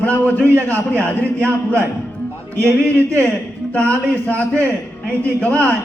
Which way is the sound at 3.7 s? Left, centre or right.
Centre.